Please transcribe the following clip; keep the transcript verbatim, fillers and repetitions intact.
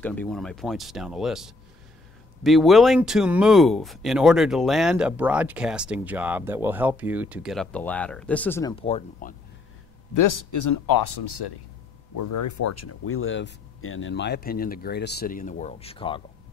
Gonna be one of my points down the list. Be willing to move in order to land a broadcasting job that will help you to get up the ladder. This is an important one. This is an awesome city. We're very fortunate. We live in, in my opinion, the greatest city in the world, Chicago.